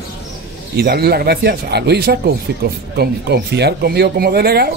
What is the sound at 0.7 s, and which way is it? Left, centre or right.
Speech, right.